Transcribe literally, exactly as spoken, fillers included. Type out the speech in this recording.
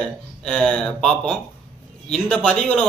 பார்ப்போம். இந்த பதிவில்.